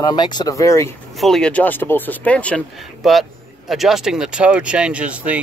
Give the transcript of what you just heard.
And it makes it a very fully adjustable suspension, but adjusting the toe changes the